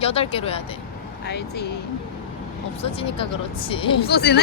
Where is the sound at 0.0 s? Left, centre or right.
Centre.